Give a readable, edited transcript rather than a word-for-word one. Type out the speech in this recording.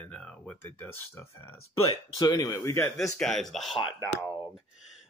what the dust stuff has. But so anyway, we got this guy's the hot dog.